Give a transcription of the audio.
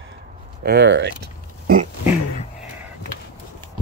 All right.